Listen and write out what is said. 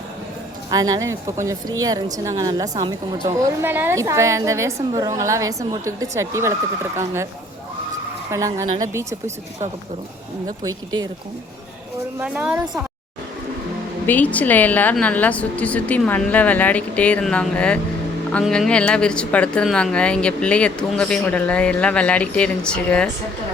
அதனால இப்போ கொஞ்சம் ஃப்ரீயாக இருந்துச்சு. நாங்கள் நல்லா சாமி கும்பிட்டோம். ஒரு மணி நேரம். இப்போ அந்த வேஷம் போடுறவங்கலாம் வேஷம் போட்டுக்கிட்டு சட்டி வளர்த்துக்கிட்டு இருக்காங்க. இப்போ நாங்கள் நல்லா பீச்சை போய் சுற்றி பார்க்க போகிறோம். இங்கே போய்க்கிட்டே இருக்கோம். ஒரு மணி நேரம். பீச்சில் எல்லோரும் நல்லா சுற்றி சுற்றி மண்ணில் விளையாடிக்கிட்டே இருந்தாங்க. அங்கங்கே எல்லாம் விரித்து படுத்திருந்தாங்க. இங்கே பிள்ளைய தூங்கவே விடலை, எல்லாம் விளையாடிக்கிட்டே இருந்துச்சுங்க.